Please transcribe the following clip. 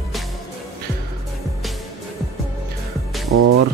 और।